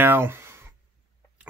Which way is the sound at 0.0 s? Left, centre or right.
Right.